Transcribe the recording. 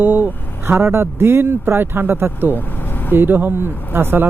সারাটা দিন প্রায় ঠান্ডা থাকতো, এইরকম আসাল।